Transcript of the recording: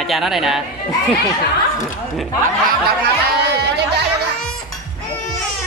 Cha nó đây nè.